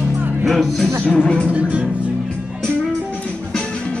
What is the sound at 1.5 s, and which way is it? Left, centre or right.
Music, right.